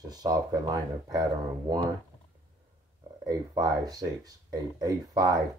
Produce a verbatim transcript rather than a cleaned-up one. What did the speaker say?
This is South Carolina pattern one eight five six eight eight five.